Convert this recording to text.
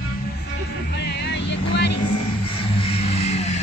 Oj, oj, oj, Jaguaris.